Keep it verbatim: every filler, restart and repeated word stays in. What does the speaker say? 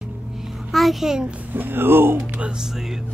I can. Oh, let's see.